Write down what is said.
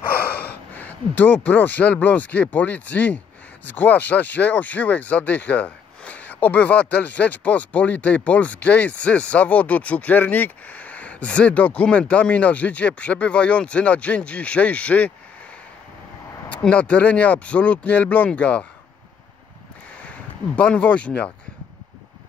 Tu proszę elbląskiej policji, zgłasza się osiłek za dychę. Obywatel Rzeczpospolitej Polskiej z zawodu cukiernik, z dokumentami na życie, przebywający na dzień dzisiejszy na terenie absolutnie Elbląga. Pan Woźniak.